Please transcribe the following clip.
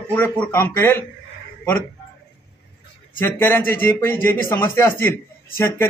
पुरेपूर काम करेल. परत शेतकऱ्यांचे जे बी समस्या असतील, शेतकरी.